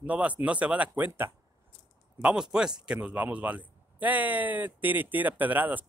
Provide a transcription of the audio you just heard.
No se va a dar cuenta. Vamos pues, que nos vamos, vale. Tira y tira pedradas.